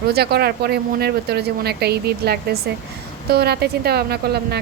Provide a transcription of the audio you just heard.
রোজা করার পরে মনের ভেতরে যেমন একটা ঈদ ঈদ লাগতেছে। তো রাতে চিন্তা ভাবনা করলাম না।